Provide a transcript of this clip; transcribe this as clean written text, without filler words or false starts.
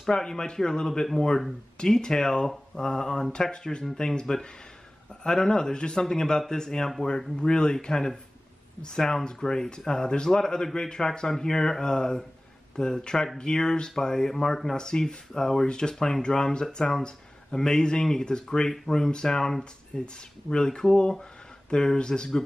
Sprout, you might hear a little bit more detail on textures and things, but I don't know. There's just something about this amp where it really kind of sounds great. There's a lot of other great tracks on here. The track Gears by Mark Nauseef, where he's just playing drums. That sounds amazing. You get this great room sound. It's really cool. There's this group